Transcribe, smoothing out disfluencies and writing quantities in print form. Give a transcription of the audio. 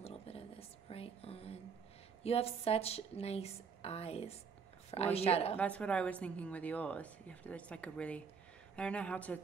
A little bit of this right on. You have such nice eyes for eyeshadow. That's what I was thinking with yours. You have to, it's like a really, I don't know how to.